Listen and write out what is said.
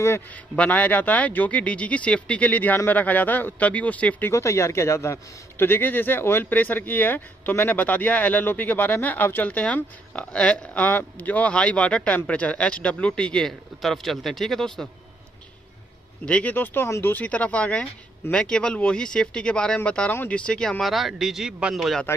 हुए बनाया जाता है, जो कि डीजी की सेफ्टी के लिए ध्यान में रखा जाता है, तभी उस सेफ्टी को तैयार किया जाता है। तो देखिए जैसे ऑयल प्रेशर की है तो मैंने बता दिया LLOP के बारे में। अब चलते हैं हम जो high water temperature HWT के तरफ चलते हैं। ठीक है दोस्तों, देखिए दोस्तों हम दूसरी तरफ आ गए। मैं केवल वही सेफ्टी के बारे में बता रहा हूँ जिससे कि हमारा डीजी बंद हो जाता है।